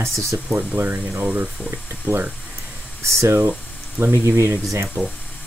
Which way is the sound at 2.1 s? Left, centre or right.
Right.